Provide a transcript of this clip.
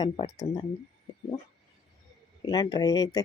కనపడుతుందండి. ఇలా డ్రై అయితే.